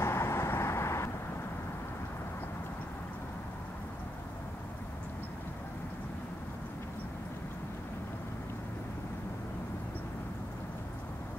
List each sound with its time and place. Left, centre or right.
0.0 s vehicle: left